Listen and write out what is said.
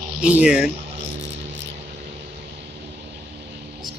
一年。